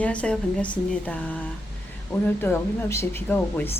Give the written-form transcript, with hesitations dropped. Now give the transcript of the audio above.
안녕하세요. 반갑습니다. 오늘도 어김없이 비가 오고 있습니다.